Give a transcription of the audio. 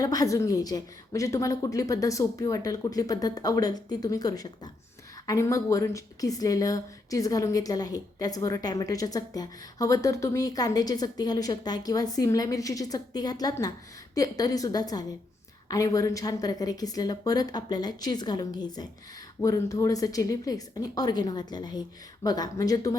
भाजून घ्यायचे आहे. म्हणजे तुम्हाला कुठली पद्धत सोपी वाटेल, कुठली पद्धत आवडेल ती तुम्ही करू शकता. आणि मग वरून खिसलेलं चीज घालून घेतलेलं आहे. त्याचबरोबर टॅमॅटोच्या चकत्या, हवं तर तुम्ही कांद्याची चकती घालू शकता किंवा सिमला मिरचीची चकती घातलात ना ते तरीसुद्धा चालेल. आणि वरून छान प्रकारे खिसलेलं परत आपल्याला चीज घालून घ्यायचं आहे. वरून थोडंसं चिली फ्लेक्स आणि ऑर्गेनो घातलेलं आहे. बघा, म्हणजे तुम्हाला.